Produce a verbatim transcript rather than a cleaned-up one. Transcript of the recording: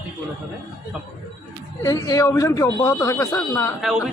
শান্তিপূর্ণভাবে সম্পন্ন। এই এই অভিযান কি অব্যাহত থাকবে স্যার, না? হ্যাঁ, অভিযান।